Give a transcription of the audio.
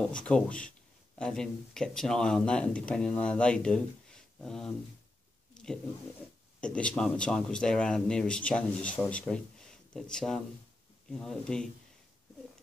Of course, having kept an eye on that and depending on how they do at this moment in time, because they're our nearest challengers, Forest Green, that you know, it'd be.